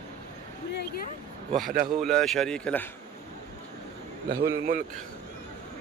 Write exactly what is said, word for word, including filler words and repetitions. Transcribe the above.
Buraya gel. Wahdahu la syarika lah. Lahul mulk.